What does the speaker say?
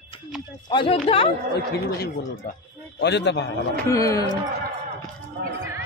অযোধ্যা, ওই খেজুর গাছের উপর অযোধ্যা পাহাড়। হুম।